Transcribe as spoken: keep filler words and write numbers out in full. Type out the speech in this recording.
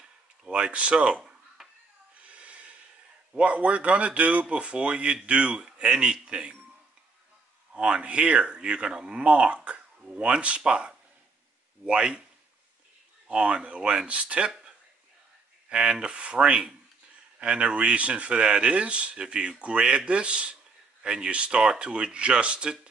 like so. What we're gonna do before you do anything on here, you're gonna mark one spot, white on the lens tip and the frame. And the reason for that is, if you grab this and you start to adjust it